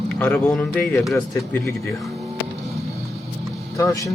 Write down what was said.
Araba onun değil ya, biraz tedbirli gidiyor. Tamam, şimdi.